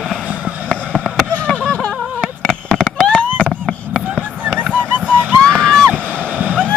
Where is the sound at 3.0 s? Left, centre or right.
Left.